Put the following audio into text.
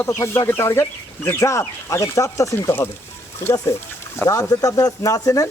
থাকবে আগে টার্গেট যে জাত, আগে জাতটা চিনতে হবে, ঠিক আছে? জাত যাতে আপনারা না চেনেন।